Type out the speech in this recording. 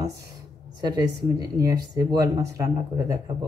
মাছের রেসিপি নিয়ে আসছি, বোয়াল মাছ রান্না করে দেখাবো।